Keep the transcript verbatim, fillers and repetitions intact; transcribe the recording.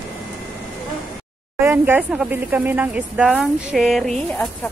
Ayan guys, nakabili kami ng isdang sherry at